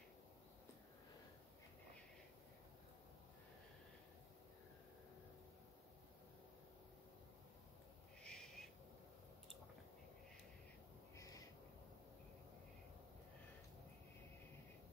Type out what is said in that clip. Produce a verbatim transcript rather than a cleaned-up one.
(no speech)